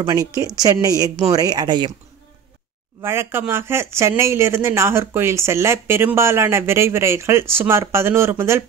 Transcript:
மணிக்கு சென்னை எக்மோரை அடையும். வழக்கமாக சென்னையிலிருந்து நாகர்கோயில் செல்ல பெரும்பாலான விரைவு ரயில்கள் சுமார் 11 முதல்